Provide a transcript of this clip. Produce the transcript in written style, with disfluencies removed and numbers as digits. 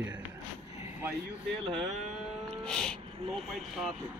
भाई, यू तेल है 9.7।